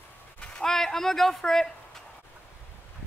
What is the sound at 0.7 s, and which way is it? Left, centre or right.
A man's voice, centre.